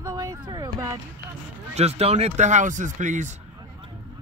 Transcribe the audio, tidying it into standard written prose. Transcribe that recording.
The way through, bud. Just don't hit the houses, please.